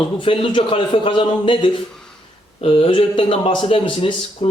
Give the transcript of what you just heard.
Bu Felluca kalorifer kazanım nedir? Özelliklerinden bahseder misiniz?